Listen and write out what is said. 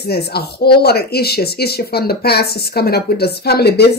A whole lot of issues. Issue from the past is coming up with this family business.